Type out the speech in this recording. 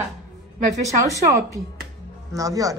Vai fechar o shopping. 9 horas.